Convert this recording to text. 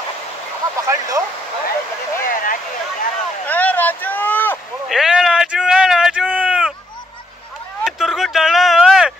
पकड़ लो। ए राजू, ए राजू, ए राजू, तुरगुट डालना है।